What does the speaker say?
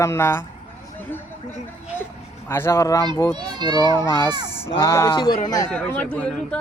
না, আশা করলাম বহুত বড় মাছ। বেশি বড় না।